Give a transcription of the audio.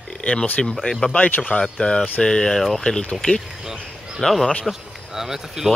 הם עושים, בבית שלך אתה עושה אוכל טורקי? לא. לא, ממש לא. האמת אפילו.